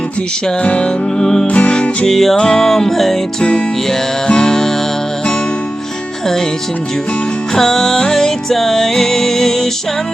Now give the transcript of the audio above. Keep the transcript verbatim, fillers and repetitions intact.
ที่ฉัน จะยอมให้ทุกอย่าง ให้ฉันหยุดหายใจฉัน.